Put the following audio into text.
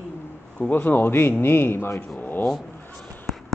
그것은 어디 있니? 이 말이죠.